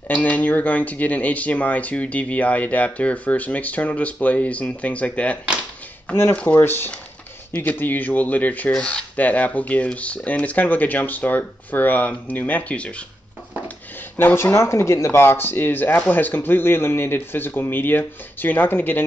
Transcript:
And then you're going to get an HDMI to DVI adapter for some external displays and things like that. And then of course, you get the usual literature that Apple gives, and it's kind of like a jump start for new Mac users. Now what you're not going to get in the box is Apple has completely eliminated physical media, so you're not going to get any